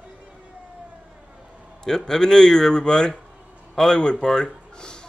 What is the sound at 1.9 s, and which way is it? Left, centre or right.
A man's voice, centre.